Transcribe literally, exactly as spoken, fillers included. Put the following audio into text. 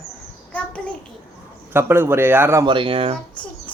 கப்பலுக்கு. கப்பலுக்கு போறியா? யாரெல்லாம் போகிறீங்க?